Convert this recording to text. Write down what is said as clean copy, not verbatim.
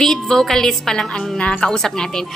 Lead vocalist pa lang ang nakausap natin.